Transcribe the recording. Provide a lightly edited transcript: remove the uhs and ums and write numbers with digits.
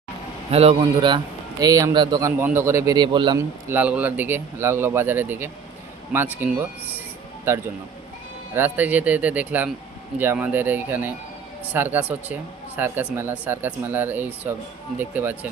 Hello বন্ধুরা, এই আমরা দোকান বন্ধ করে বেরিয়ে পড়লাম লালগোলার দিকে, লালগোলা বাজারের দিকে মাছ কিনবো তার জন্য। রাস্তায় যেতে যেতে দেখলাম যে আমাদের এইখানে সার্কাস হচ্ছে, সার্কাস মেলা। সার্কাস মেলার এই সব দেখতে পাচ্ছেন।